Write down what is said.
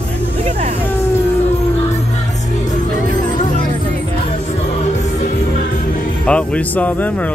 Look at that. Oh, we saw them earlier.